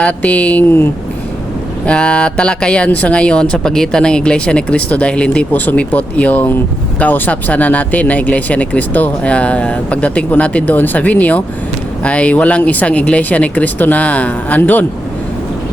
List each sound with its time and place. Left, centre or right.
0.2 s speech: left
1.9 s speech: left